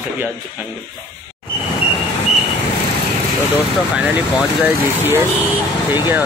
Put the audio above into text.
भी आज दिखाएंगे। तो दोस्तों फाइनली पहुंच गए GCS, ठीक है।